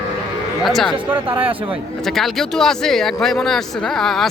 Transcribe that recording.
আচ্ছা। বিশেষ করে তারাই আসে ভাই। আচ্ছা, কালকেও তো আছে এক ভাই মনে হয় আসছে না?